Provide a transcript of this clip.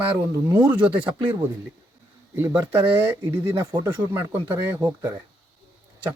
ಸುಮಾರು ಒಂದು 100 ಜೊತೆ ಚಪ್ಪಲಿ ಇರ್ಬೋದು ಇಲ್ಲಿ. ಇಲ್ಲಿ ಬರ್ತಾರೆ, ಇಡೀ ದಿನ ಫೋಟೋ ಶೂಟ್ ಮಾಡ್ಕೊತಾರೆ, ಹೋಗ್ತಾರೆ.